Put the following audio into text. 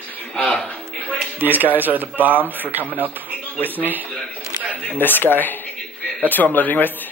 These guys are the bomb for coming up with me. And this guy, that's who I'm living with.